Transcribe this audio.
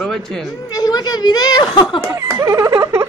Aprovechen. Es igual que el video.